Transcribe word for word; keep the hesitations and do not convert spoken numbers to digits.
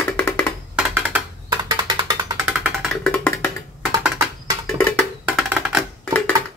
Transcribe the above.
(no speech)